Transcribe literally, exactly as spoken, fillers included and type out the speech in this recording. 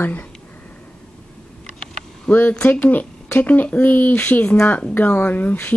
Well, techni- technically, she's not gone. She